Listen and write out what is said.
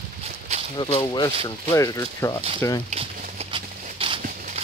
Little old Western pleasure trot to him.